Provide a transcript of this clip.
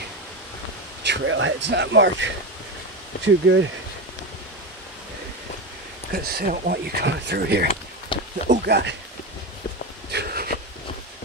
Trailhead's not marked too good, because they don't want you coming through here. Oh God.